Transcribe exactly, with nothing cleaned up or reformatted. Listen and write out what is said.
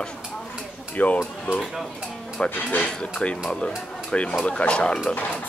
Yoğurtlu, patatesli, kıymalı, kıymalı kaşarlı.